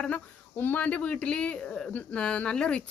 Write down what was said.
കാരണം ഉമ്മാന്റെ വീട്ടിൽ നല്ല റിച്ച്.